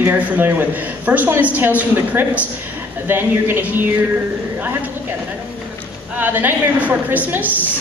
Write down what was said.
Very familiar with. First one is Tales from the Crypt. Then you're going to hear, I have to look at it, I don't remember. The Nightmare Before Christmas.